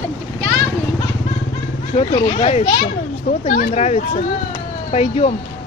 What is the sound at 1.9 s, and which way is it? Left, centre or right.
Speech, left.